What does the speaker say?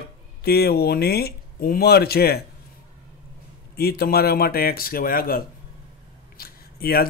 વ્યક્તિઓની ઉંમર છે એ તમારા માટે એક્સ કહેવાય. આગળ યાદ.